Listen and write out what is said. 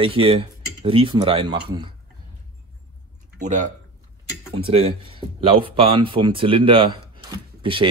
Welche Riefen reinmachen oder unsere Laufbahn vom Zylinder beschädigen.